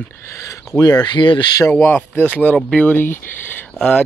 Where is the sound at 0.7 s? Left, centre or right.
Left.